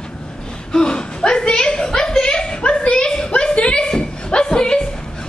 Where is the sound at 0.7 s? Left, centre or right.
Centre.